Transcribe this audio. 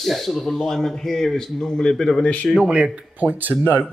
Yeah, sort of alignment here is normally a bit of an issue. Normally a point to note.